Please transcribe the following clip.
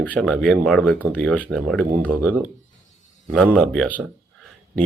ನಿಮಿಷ ನಾವೇನು ಮಾಡಬೇಕು ಅಂತ ಯೋಚನೆ ಮಾಡಿ ಮುಂದೆ ಹೋಗೋದು ನನ್ನ ಅಭ್ಯಾಸ.